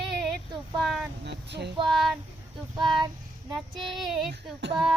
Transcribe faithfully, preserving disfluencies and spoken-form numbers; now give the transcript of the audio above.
তুফান তুফান তুফান নাচে তুফান।